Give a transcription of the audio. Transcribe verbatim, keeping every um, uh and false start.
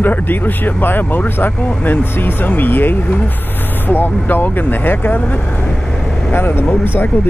To our dealership, buy a motorcycle, and then see some yahoo flog dogging the heck out of it, out of the motorcycle.